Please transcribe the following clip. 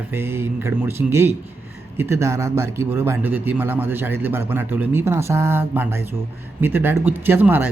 In गडमोड शिंगे. तिथं दारात बारकी बरोबर भांडत होती. मला माझं शाळेतलं बालपण आठवलं. मी पण असाच भांडायचो. मी तर डायरेक्ट गुच्च्याच मारायचो.